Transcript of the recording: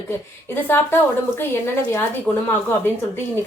இதை சாப்பிட்டா உடம்புக்கு என்னென்ன வியாதி குணமாகும் அப்படின்னு சொல்லிட்டு இன்னைக்கு.